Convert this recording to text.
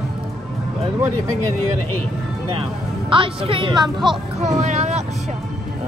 What do you think you're going to eat now? Ice cream and popcorn, I'm not sure.